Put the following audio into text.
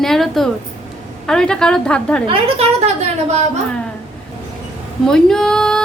ন্যাড়ো তোর। আর ওইটা কারোর ধার ধারে। আর এটা কারো ধার ধারে না বাবা। হ্যাঁ। মইনু।